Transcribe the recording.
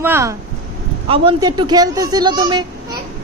মা অবন্তী একটু খেলতেছিল তুমি।